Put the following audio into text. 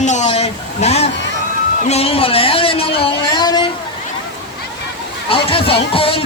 หน่อยนะ งงหมดแล้วเนี่ยน้องงงแล้วนี่ เอาแค่สองคน